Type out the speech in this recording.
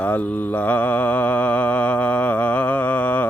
আল্লাহ।